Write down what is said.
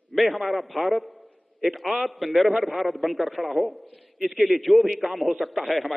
में हमारा भारत एक आत्मनिर्भर भारत बनकर खड़ा हो, इसके लिए जो भी काम हो सकता है हमारे।